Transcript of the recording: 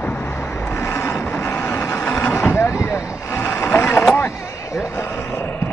How do you wind? Yeah.